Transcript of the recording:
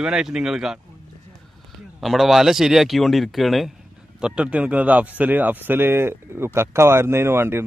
മുഴുവനായിട്ട് നിങ്ങൾ കാണും. നമ്മുടെ വല ശരിയാക്കിക്കൊണ്ടിരിക്കുകയാണ്. തൊട്ടടുത്ത് നിൽക്കുന്നത് അഫ്സല്. അഫ്സല് കക്ക വാരുന്നതിന് വേണ്ടി.